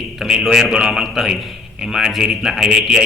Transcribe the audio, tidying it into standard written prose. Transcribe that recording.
તમે લોયર બનવા માંગતા હોય, એમાં જે રીતના આઈઆઈટી.